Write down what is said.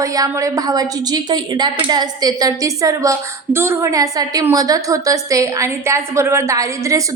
यामुळे भावाची जी काही इडापिडा असते तर ती सर्व दूर होण्यासाठी मदत होत असते आणि त्याचबरोबर दारिद्र्य.